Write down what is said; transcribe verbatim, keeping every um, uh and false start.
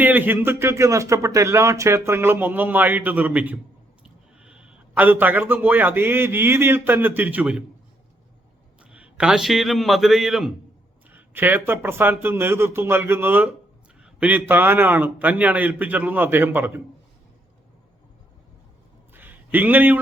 ഇന്ത്യയിൽ ഹിന്ദുക്കൾക്ക് നഷ്ടപ്പെട്ട എല്ലാ ക്ഷേത്രങ്ങളും ഒന്നൊന്നായിട്ട് നിർമ്മിക്കും. അത് തകർന്നു പോയ അതേ രീതിയിൽ തന്നെ തിരിച്ചു വരും. കാശിയിലും മധുരയിലും ക്ഷേത്ര പ്രസ്ഥാനത്തിന് നേതൃത്വം നൽകുന്നത് ഇനി താനാണ്, തന്നെയാണ് ഏൽപ്പിച്ചിട്ടുള്ളതെന്ന് അദ്ദേഹം പറഞ്ഞു. ഇങ്ങനെയുള്ള.